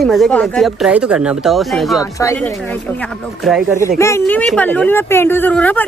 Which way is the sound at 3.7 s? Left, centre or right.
Centre.